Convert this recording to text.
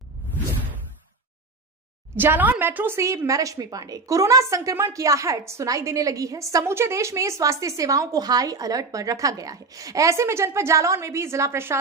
Jalaun metro से मैं रश्मि Pandey. Corona संक्रमण की आहट सुनाई देने लगी है। समूचे देश में स्वास्थ्य सेवाओं को हाई अलर्ट पर रखा गया है। ऐसे में जनपद जालौन में भी जिला प्रशासन।